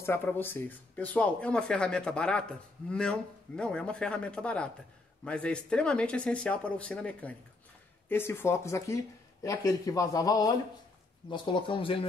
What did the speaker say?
Mostrar para vocês. Pessoal, é uma ferramenta barata? Não, não é uma ferramenta barata, mas é extremamente essencial para a oficina mecânica. Esse Focus aqui é aquele que vazava óleo. Nós colocamos ele no